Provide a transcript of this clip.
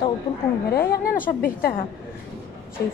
قلت لكم المراية، يعني أنا شبهتها.